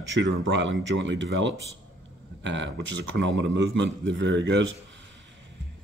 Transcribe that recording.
Tudor and Breitling jointly developed, which is a chronometer movement. They're very good.